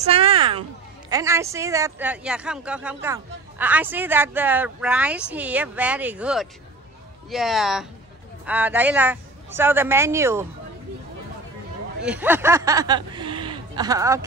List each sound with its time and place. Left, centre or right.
0.0 s speech: centre
12.0 s speech: centre